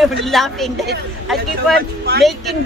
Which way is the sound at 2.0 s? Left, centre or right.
Right.